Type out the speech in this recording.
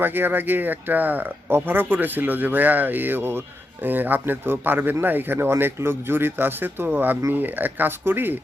আমাকে এর আগে একটা অফারও করেছিল যে ভাইয়া আপনি তো পারবেন না, এখানে অনেক লোক জড়িত আছে, তো আমি এক কাজ করি।